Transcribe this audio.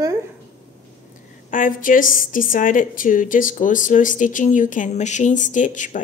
I've just decided to just go slow stitching. You can machine stitch, but